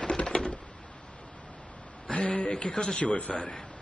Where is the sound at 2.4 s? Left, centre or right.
Left.